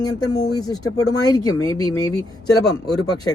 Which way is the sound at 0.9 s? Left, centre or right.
Left.